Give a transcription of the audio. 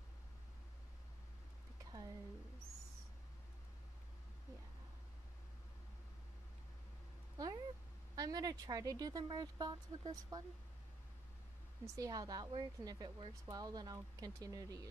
Because, yeah. Or I'm gonna try to do the merge bots with this one and see how that works, and if it works well, then I'll continue to use.